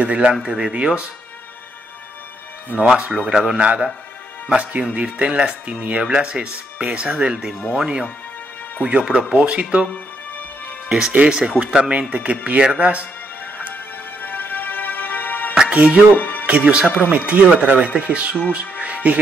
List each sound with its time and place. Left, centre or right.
0.0 s speech: right
0.3 s speech: right
2.8 s speech: right
10.9 s speech: centre
12.1 s speech: right
14.2 s music: left
15.7 s speech: right
16.2 s music: left
16.4 s speech: right
18.8 s music: right